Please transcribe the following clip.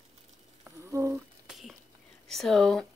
Okay, so